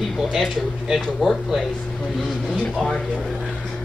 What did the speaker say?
People at your workplace, you are their light.